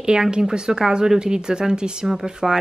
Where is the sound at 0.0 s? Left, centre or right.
Right.